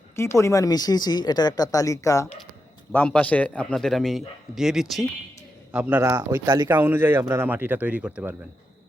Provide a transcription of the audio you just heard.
কী পরিমাণ মিশিয়েছি এটার একটা তালিকা বাম পাশে আপনাদের আমি দিয়ে দিচ্ছি, আপনারা ওই তালিকা অনুযায়ী আপনারা মাটিটা তৈরি করতে পারবেন।